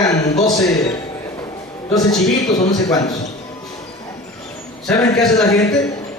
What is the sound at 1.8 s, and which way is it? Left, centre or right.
Speech, centre.